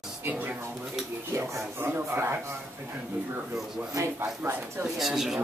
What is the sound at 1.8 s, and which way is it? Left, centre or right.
Speech, right.